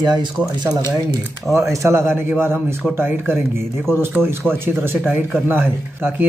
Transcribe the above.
या इसको ऐसा लगाएंगे और ऐसा लगाने के बाद हम इसको टाइट करेंगे। देखो दोस्तों, इसको अच्छी तरह से टाइट करना है ताकि।